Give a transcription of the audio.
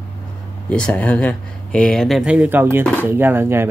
Dễ xài hơn ha. Thì anh em thấy lưỡi câu như thực sự ra là ngày.